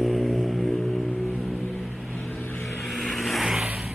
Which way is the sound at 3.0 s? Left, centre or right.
Centre.